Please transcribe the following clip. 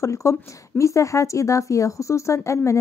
لكم مساحات إضافية خصوصا المنازل.